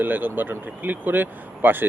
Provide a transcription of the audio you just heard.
Bell icon বাটনটি click করে পাশে।